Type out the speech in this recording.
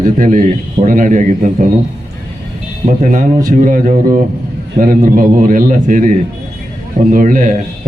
ಜೊತೆಯಲ್ಲಿ ಒಡನಾಡಿಯಾಗಿದ್ದಂಥವನು. ಮತ್ತು ನಾನು, ಶಿವರಾಜ್ ಅವರು, ನರೇಂದ್ರ ಬಾಬು ಅವರೆಲ್ಲ ಸೇರಿ ಒಂದು ಒಳ್ಳೆ.